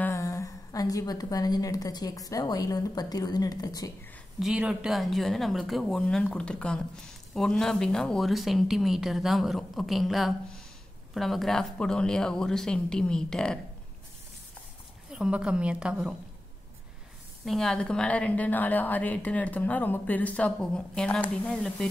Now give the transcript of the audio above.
5 10 15ன்னு எடுத்தாச்சு எக்ஸில், ஒயில் வந்து 10 20ன்னு எடுத்தாச்சு. 0 to 5 வந்து நம்மளுக்கு 1ன்னு கொடுத்துருக்காங்க. 1 அப்படின்னா 1 சென்டிமீட்டர் தான் வரும். ஓகேங்களா? இப்போ நம்ம கிராஃப் போடுவோம் இல்லையா, 1 சென்டிமீட்டர் ரொம்ப கம்மியாக தான் வரும். நீங்கள் அதுக்கு மேலே 2 4 6 8ன்னு எடுத்தோம்னா ரொம்ப பெருசாக போகும். ஏன்னா அப்படின்னா இதில் பெரிய